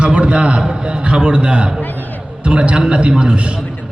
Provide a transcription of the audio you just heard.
খবরদার খবরদার, তোমরা জান্নাতি মানুষ।